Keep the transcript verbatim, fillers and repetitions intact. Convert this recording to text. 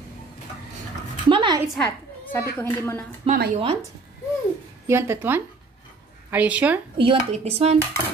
Mama, it's hot. Sabi ko, hindi mo na. Mama, you want? You want that one? Are you sure? You want to eat this one?